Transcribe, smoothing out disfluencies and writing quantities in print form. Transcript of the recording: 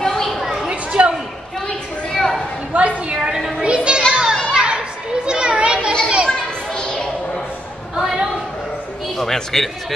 Joey. Which Joey? Joey Zero. He was here. I don't know where he is. He's in the ring. Oh, I know. Oh man, skate it, skate.